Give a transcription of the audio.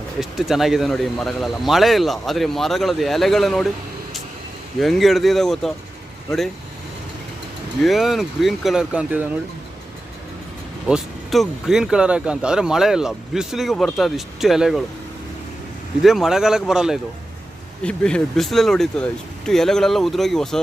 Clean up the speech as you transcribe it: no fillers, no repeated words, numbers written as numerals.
ಎಷ್ಟು ಚೆನ್ನಾಗಿದೆ ನೋಡಿ ಈ ಮರಗಳೆಲ್ಲ. ಮಳೆ ಇಲ್ಲ, ಆದರೆ ಮರಗಳದ್ದು ಎಲೆಗಳು ನೋಡಿ ಹೆಂಗೆ ಹಿಡ್ದಿದೆ ಗೊತ್ತಾ? ನೋಡಿ, ಏನು ಗ್ರೀನ್ ಕಲರ್ ಕಾಣ್ತಿದೆ ನೋಡಿ, ಅಷ್ಟು ಗ್ರೀನ್ ಕಲರ್ ಕಾಣ್ತಾ. ಆದರೆ ಮಳೆ ಇಲ್ಲ, ಬಿಸಿಲಿಗೆ ಬರ್ತಾ ಇದೆ ಇಷ್ಟು ಎಲೆಗಳು. ಇದೇ ಮಳೆಗಾಲಕ್ಕೆ ಬರಲ್ಲ ಇದು, ಈ ಬಿಸಿಲಲ್ಲಿ ಹೊಡೀತದೆ. ಇಷ್ಟು ಎಲೆಗಳೆಲ್ಲ ಉದುರೋಗಿ ಹೊಸ.